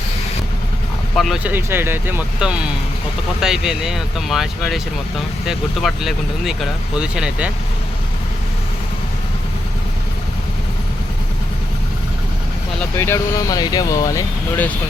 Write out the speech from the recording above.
అప్పట్లో వచ్చి ఇటు సైడ్ అయితే మొత్తం కొత్త కొత్త అయిపోయింది, మొత్తం మార్చి పడేసారు మొత్తం. అయితే గుర్తుపట్టలేకుండా ఉంది ఇక్కడ పొజిషన్ అయితే. మళ్ళీ పోయేటప్పుడు కూడా మనం ఇటే పోవాలి లోడ్ వేసుకొని.